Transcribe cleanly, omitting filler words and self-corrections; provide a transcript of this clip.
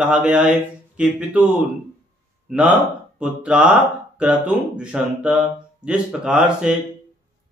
कहा गया है कि पितु न पुत्रा क्रतुम जुषंत, जिस प्रकार से।